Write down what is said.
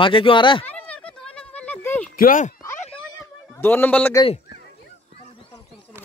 आगे क्यों आ रहा है? अरे मेरे को 2 नंबर लग गई। क्यों? अरे 2 नंबर लग गई।